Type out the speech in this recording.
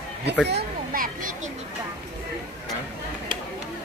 ไปซื้อหมูแบบพี่กินดีกว่า ฮะ